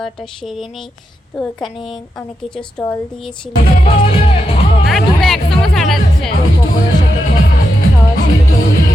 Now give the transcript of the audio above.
দাওয়াটা সেরে নেই। তো এখানে অনেক কিছু স্টল দিয়েছিল। তো পকোড়ার সাথে কফি খাওয়া শুরু করে।